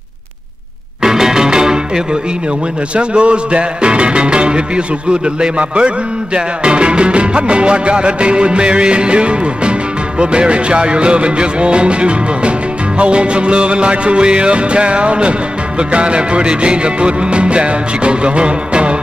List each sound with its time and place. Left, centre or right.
1.0 s music: centre
3.0 s music: right